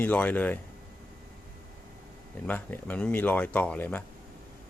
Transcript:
มีรอยเลย เห็นไหมเนี่ยมันไม่มีรอยต่อเลยไหม